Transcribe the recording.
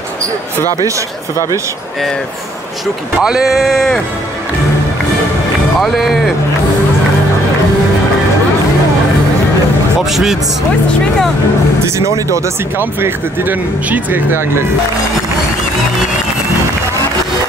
Für wer bist du? Für wer bist du? Stucki. Alle! Alle! Ob Schweiz. Wo ist der Schwinger? Die sind noch nicht da, das sind Kampfrichter, die den Schiedsrichter eigentlich.